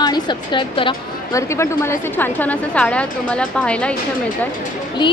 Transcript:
आणि सबस्क्राईब करा. वरती पण तुम्हाला असे छान छान असे साड्या तुम्हाला पाहायला इथे मिळतात. प्लीज.